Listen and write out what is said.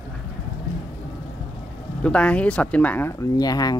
Chúng ta hãy search trên mạng á, nhà hàng.